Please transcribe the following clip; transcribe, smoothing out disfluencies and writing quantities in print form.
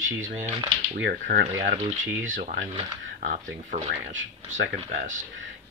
Cheese Man. We are currently out of blue cheese, so I'm opting for ranch. Second best.